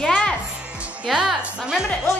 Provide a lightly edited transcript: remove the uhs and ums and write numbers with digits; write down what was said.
Yes, yes, I remembered it. Well,